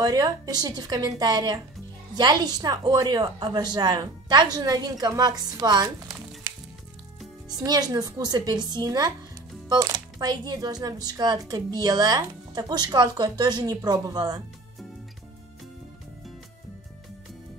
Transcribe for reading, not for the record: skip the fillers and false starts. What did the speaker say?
Орео? Пишите в комментариях. Я лично Орео обожаю. Также новинка Max Fun. Снежный вкус апельсина. По идее должна быть шоколадка белая. Такую шоколадку я тоже не пробовала.